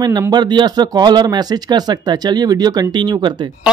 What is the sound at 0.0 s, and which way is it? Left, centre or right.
Speech, centre.